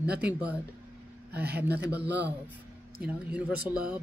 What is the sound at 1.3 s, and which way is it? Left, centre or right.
Speech, right.